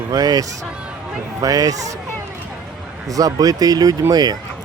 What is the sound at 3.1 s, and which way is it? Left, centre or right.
Speech, right.